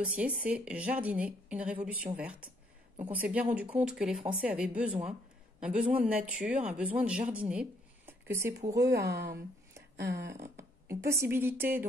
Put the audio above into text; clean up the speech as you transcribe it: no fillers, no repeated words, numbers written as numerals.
Dossier, c'est Jardiner, une révolution verte. Donc on s'est bien rendu compte que les Français avaient besoin, un besoin de nature, un besoin de jardiner, que c'est pour eux une possibilité.